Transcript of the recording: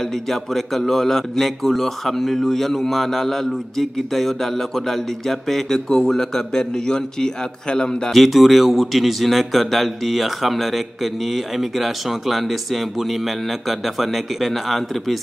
Di jàpp rek loola nekk loo xam ne lu yanu maanaa la, lu jéggi dayo daal la ko daal di jàppee, dëkkoowul ak benn yoon ci ak xelam daal. Jiitu réew wu Tunisie nag daal di xamle rek ni immigration clandestine bu ni mel nag dafa nekk benn entreprise.